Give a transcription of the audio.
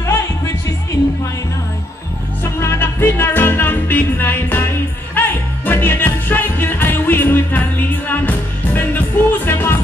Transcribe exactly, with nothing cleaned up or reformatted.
Life which is infinite. Some rather funeral and big nine nine. Hey, when they them try kill I win with a Leland. Then the fools them a